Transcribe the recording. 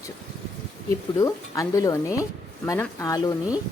ఇప్పుడు అందులోనే మనం ఆలూని